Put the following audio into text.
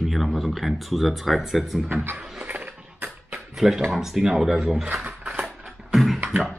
Hier nochmal so einen kleinen Zusatzreiz setzen kann. Vielleicht auch am Stinger oder so. Ja.